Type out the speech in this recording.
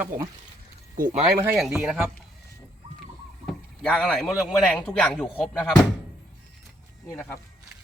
ครับผม กุไม้มาให้อย่างดีนะครับ ยางอะไรมะเรื่องมะแรงทุกอย่างอยู่ครบนะครับ นี่นะครับ